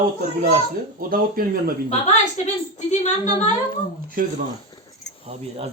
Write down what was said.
Davut var Gülaşlı. O Davut benim yanıma bindi. Baba işte ben dediğimi anlamıyor mu? Şöyle dedi bana. Abi az.